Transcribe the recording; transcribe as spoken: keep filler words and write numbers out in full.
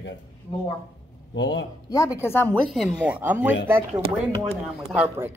More. More? Yeah, because I'm with him more. I'm with Yeah. Vector way more than I'm with Heartbreaker.